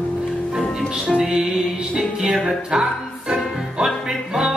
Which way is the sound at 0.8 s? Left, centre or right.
Centre.